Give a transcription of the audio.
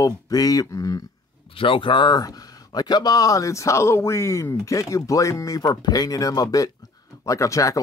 Be Joker. Like, come on, it's Halloween. Can't you blame me for painting him a bit like a jack?